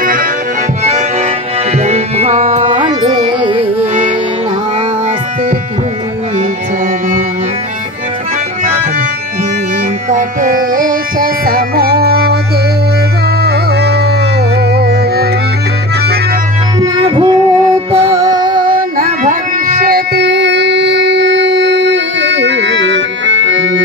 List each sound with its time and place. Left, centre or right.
0.0 s accordion: right
1.7 s music: right
10.0 s music: right
13.4 s music: right
16.8 s music: centre
18.9 s a sound: right